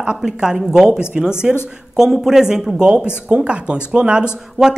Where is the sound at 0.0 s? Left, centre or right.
Centre.